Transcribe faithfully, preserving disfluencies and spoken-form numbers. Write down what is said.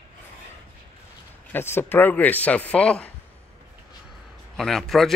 That's the progress so far on our project.